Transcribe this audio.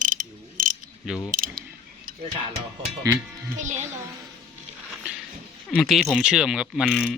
อยู่ ไม่ขาดหรอ ไม่เหลือหรอ เมื่อกี้ผมเชื่อมครับ มัน